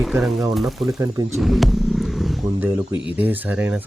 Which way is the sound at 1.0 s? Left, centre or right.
Centre.